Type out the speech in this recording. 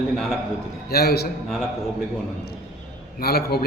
ಅಲ್ಲಿ ನಾಲ್ಕು ಬೂತ್ ಇದೆ. ಯಾವ್ಯಾವ ಸರ್? ನಾಲ್ಕು ಹೋಬಳಿಗೂ ಒಂದೊಂದು ಬೂತ್. ನಾಲ್ಕು ಹೋಬಳಿ.